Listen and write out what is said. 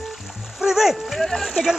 Pre, pre! Tagal.